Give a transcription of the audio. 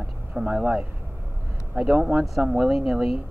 For my life. I don't want some willy-nilly,